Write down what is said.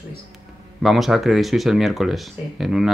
Suisse. Vamos a Credit Suisse el miércoles, Sí. En una